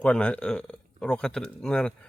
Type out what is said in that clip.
Буквально рока три, наверно,